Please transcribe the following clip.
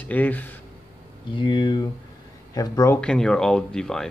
If you have broken your old device.